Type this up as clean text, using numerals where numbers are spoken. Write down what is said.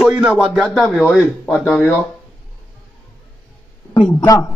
Yi na wa gia danmwehọ ẹre, wa danmwehọ. Ni dan.